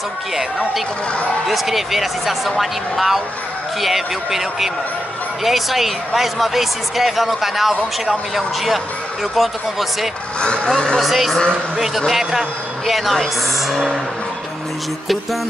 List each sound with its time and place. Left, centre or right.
1.5 s speech: centre
10.4 s speech: centre
11.0 s speech: centre
11.3 s speech: centre
12.1 s speech: centre